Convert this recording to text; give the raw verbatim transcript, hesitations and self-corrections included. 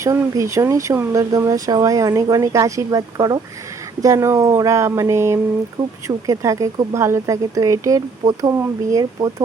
ভীষণ ভীষণই সুন্দর। তোমরা সবাই অনেক অনেক আশীর্বাদ করো যেন ওরা মানে খুব সুখে থাকে, খুব ভালো থাকে। তো এটার প্রথম বিয়ের প্রথম।